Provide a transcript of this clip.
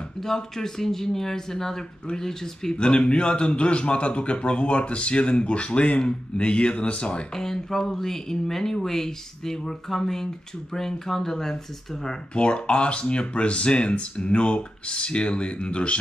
Doctors, engineers, and other religious people. Dhe në mënyra të ndryshme ata duke provuar të sjellin ngushëllim në jetën e saj. And probably in many ways they were coming to bring condolences to her. Por asnjë prezencë nuk sjelli ndryshim.